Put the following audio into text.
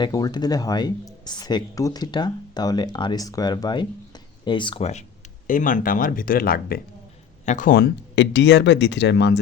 এটাকে উল্টে দিলে হয় সেক টু থিটা, তাহলে R square by A square। এই মানটা আমার ভিতরে লাগবে। এখন এই DR by D থিটার মান।